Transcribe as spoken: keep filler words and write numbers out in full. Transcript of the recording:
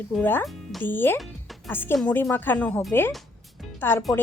গুঁড়া দিয়ে আজকে মুড়ি মাখানো হবে। তারপরে।